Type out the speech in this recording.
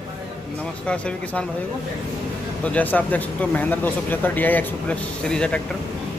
नमस्कार सभी किसान भाइयों को। तो जैसा आप देख सकते हो Mahindra 275 DI XP plus series है ट्रैक्टर।